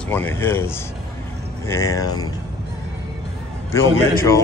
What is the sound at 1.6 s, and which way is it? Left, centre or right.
Speech, centre.